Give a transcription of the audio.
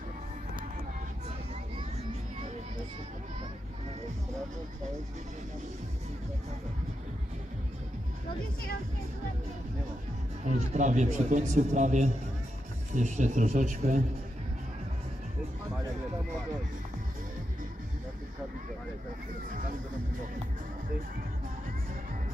Mogę się. To już prawie przy końcu, prawie. Jeszcze troszeczkę.